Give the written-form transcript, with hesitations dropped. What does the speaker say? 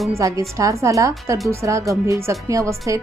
जागीच ठार झाला, तर दुसरा गंभीर जखमी अवस्थेत.